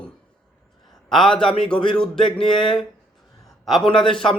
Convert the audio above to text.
আজ আমি গভীর উদ্বেগ নিয়ে আপনাদের সামনে।